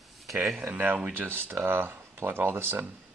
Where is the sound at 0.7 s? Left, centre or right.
Right.